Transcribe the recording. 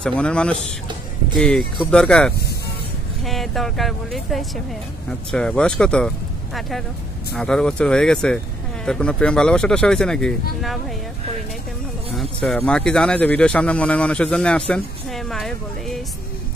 আচ্ছা, মনের মানুষ কি খুব দরকার? হ্যাঁ, দরকার বলেই তো এসে ভাইয়া। আচ্ছা, বয়স কত? 18। 18 বছর হয়ে গেছে। হ্যাঁ। তার কোনো প্রেম ভালোবাসাটা হয়েছে নাকি? না ভাইয়া, করি নাই প্রেম ভালোবাসা। আচ্ছা, মা কি জানে যে ভিডিওর সামনে মনের মানুষের জন্য আসছেন? হ্যাঁ, মারে বলেই।